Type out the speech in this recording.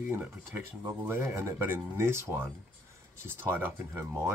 In that protection bubble there, but in this one, she's tied up in her mind.